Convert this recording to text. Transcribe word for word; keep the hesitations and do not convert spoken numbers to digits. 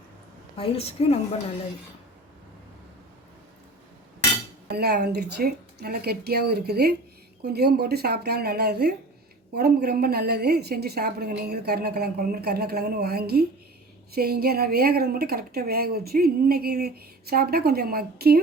பைல்ஸுக்கு ரொம்ப நல்லது. நல்லா வந்துருச்சு. நல்லா கெட்டியாகவும் இருக்குது. கொஞ்சம் போட்டு சாப்பிட்டாலும் நல்லா இது உடம்புக்கு ரொம்ப நல்லது. செஞ்சு சாப்பிடுங்க நீங்களும். கருணக்கிழங்கு குழம்பு கருணக்கிழங்குன்னு வாங்கி செய்யுங்க. நான் வேகிறது மட்டும் கரெக்டாக வேக வச்சு இன்றைக்கி சாப்பிட்டா கொஞ்சம் மக்கியும்.